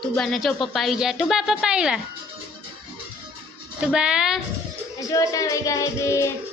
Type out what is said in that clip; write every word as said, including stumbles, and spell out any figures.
તુબાના જો પપ્પા આવી ગયા. તુબા, પપ્પા આવ્યા. તુબા, જો ત્રણ વાગ્યા હે બે.